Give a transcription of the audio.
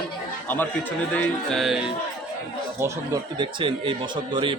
আমার পিছনে যে বসত ঘরটি দেখছেন, এই বসত ঘরে।